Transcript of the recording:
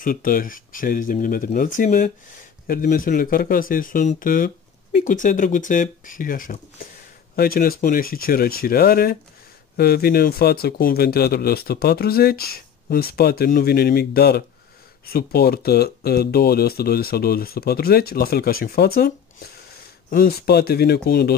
160 de mm înălțime, iar dimensiunile carcasei sunt micuțe, drăguțe și așa. Aici ne spune și ce răcire are. Vine în față cu un ventilator de 140, în spate nu vine nimic, dar suportă 2 de 120 sau 2 de 140, la fel ca și în față. În spate vine cu unul de